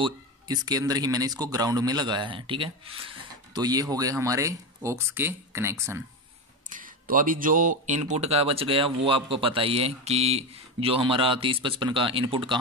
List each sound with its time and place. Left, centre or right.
0.0 s speech: centre
6.7 s speech: right